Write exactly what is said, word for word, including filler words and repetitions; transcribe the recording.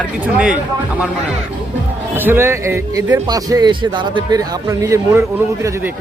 আর কিছু নেই আমার মনে হয়। আসলে এ- এদের পাশে এসে দাঁড়াতে পেরে আপনার নিজের মনের অনুভূতিটা যদি একটু।